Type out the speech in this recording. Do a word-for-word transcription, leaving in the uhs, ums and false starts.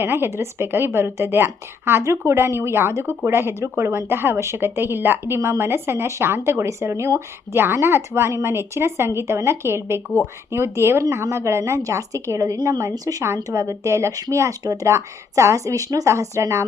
ಎದುರಿಸಬೇಕಾಗಿ ಬರುತ್ತದೆ. ಆದರೂ ಕೂಡ ನೀವು ಯಾವುದಕ್ಕೂ ಕೂಡ ಹೆದರುಕೊಳ್ಳುವಂತಹ ಅವಶ್ಯಕತೆ ಇಲ್ಲ. ನಿಮ್ಮ ಮನಸ್ಸನ್ನು ಶಾಂತಗೊಳಿಸಲು ನೀವು ಧ್ಯಾನ ಅಥವಾ ನಿಮ್ಮ ನೆಚ್ಚಿನ ಸಂಗೀತವನ್ನು ಕೇಳಬೇಕು. ನೀವು ದೇವರ ನಾಮಗಳನ್ನು ಜಾಸ್ತಿ ಕೇಳೋದ್ರಿಂದ ಮನಸ್ಸು ಶಾಂತವಾಗುತ್ತೆ. ಲಕ್ಷ್ಮಿಯ ಅಷ್ಟೋತ್ತರ, ಸಹಸ್ ವಿಷ್ಣು ಸಹಸ್ರನಾಮ.